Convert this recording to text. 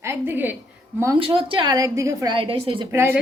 একদিকে মাংস হচ্ছে আর একদিকে ফ্রাইড রাইস হয়েছে। ফ্রাইড।